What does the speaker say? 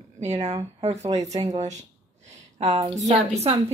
You know, hopefully it's English. Some